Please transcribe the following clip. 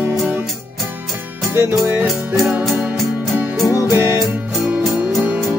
De nuestra juventud.